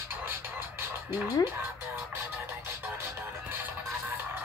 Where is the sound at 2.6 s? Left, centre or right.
Right.